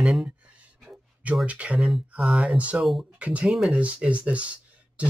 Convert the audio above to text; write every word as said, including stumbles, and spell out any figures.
George Kennan. Uh, and so containment is, is this